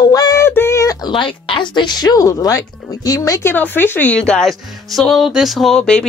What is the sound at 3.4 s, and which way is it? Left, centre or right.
Speech, left.